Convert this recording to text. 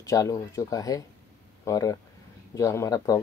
चालू हो चुका है। और जो हमारा प्रॉब्लम।